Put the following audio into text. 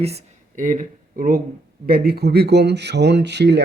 এর রোগ ব্যাধি খুবই কম, সহনশীল।